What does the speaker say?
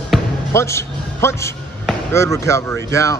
Punch, punch. Good recovery, down.